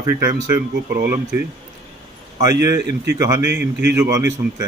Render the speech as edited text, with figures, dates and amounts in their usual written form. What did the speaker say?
काफ़ी टाइम से उनको प्रॉब्लम थी। आइए इनकी कहानी इनकी ही जुबानी सुनते हैं।